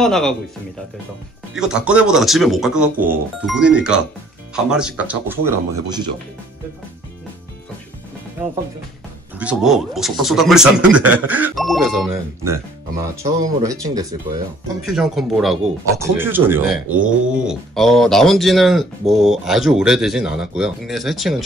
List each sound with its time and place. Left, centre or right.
0.0 s speech: centre
1.5 s speech: centre
9.4 s speech: centre